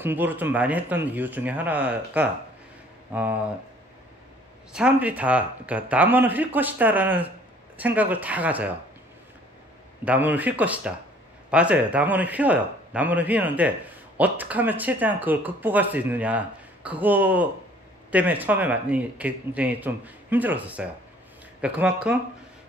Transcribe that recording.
공부를 좀 많이 했던 이유 중에 하나가 사람들이 다 그러니까 나무는 휠 것이다 라는 생각을 다 가져요. 나무는 휠 것이다. 맞아요. 나무는 휘어요. 나무는 휘는데 어떻게 하면 최대한 그걸 극복할 수 있느냐. 그거 때문에 처음에 많이 굉장히 좀 힘들었었어요. 그러니까 그만큼.